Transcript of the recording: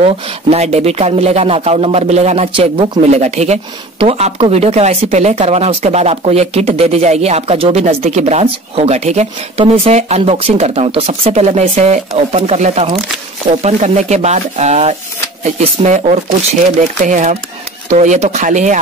ना debit card मिलेगा, ना अकाउंट नंबर मिलेगा, ना चेकबुक मिलेगा, ठीक है। तो आपको वीडियो केवाईसी पहले करवाना, उसके बाद आपको ये किट दे दी जाएगी, आपका जो भी नजदीकी ब्रांच होगा, ठीक है। तो मैं इसे अनबॉक्सिंग करता हूँ। तो सबसे पहले मैं इसे ओपन कर लेता हूँ। ओपन करने के बाद इसमें और कुछ है देखते हैं हम। तो ये तो खाली है।